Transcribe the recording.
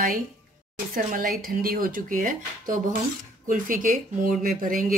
केसर मलाई ठंडी हो चुकी है, तो अब हम कुल्फ़ी के मोल्ड में भरेंगे।